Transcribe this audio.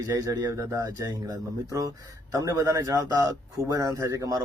જય જડિયા દાદા, જય હિંગળાજમાં. મિત્રો, તમને બધાને જણાવતા ખૂબ જ આનંદ થાય છે કે મારો